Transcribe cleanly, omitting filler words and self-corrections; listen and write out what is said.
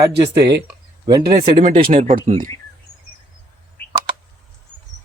Add చేస్తే వెంటనే sedimentation ఏర్పడుతుంది.